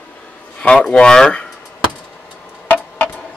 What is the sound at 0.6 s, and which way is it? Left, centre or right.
Speech, centre.